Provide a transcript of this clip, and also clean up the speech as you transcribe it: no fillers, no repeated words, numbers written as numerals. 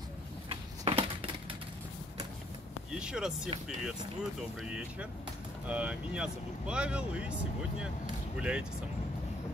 Еще раз всех приветствую, добрый вечер. Меня зовут Павел, и сегодня гуляете со мной.